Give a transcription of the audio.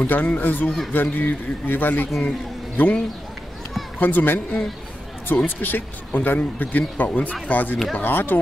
Und dann werden die jeweiligen jungen Konsumenten zu uns geschickt und dann beginnt bei uns quasi eine Beratung.